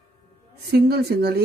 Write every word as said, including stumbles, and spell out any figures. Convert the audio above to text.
Single single.